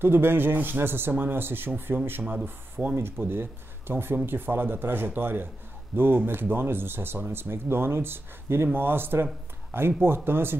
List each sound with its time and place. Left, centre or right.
0.0 s speech: right